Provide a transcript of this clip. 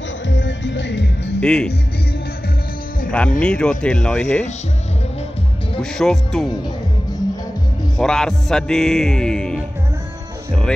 ፒራሚድ ሆቴል ነው ይሄ። ቢሾፍቱ ሆራ አርሰዲ።